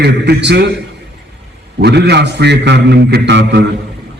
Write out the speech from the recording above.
എത്തിച്ച് ഒരു രാഷ്ട്രീയക്കാരനും കിട്ടാത്ത.